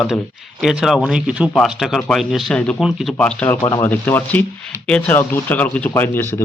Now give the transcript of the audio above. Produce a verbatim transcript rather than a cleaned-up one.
জানতে হবে। এছাড়া উনি কিছু পাঁচ টাকার কয়েন নিয়ে এসেছেন। এই দেখুন, কিছু পাঁচ টাকার কয়েন আমরা দেখতে পাচ্ছি। এছাড়াও দু টাকার কিছু কয়েন নিয়ে এসেছে।